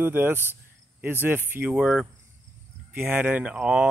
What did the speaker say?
This is if you had an